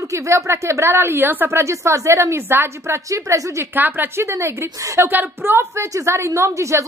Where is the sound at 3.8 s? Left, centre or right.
Right.